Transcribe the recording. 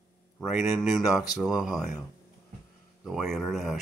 Right in New Knoxville, Ohio. The Way International.